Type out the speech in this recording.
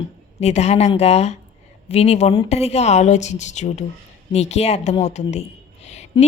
నిదానంగా విని ఒంటరిగా ఆలోచించి చూడు, నీకే అర్థమవుతుంది.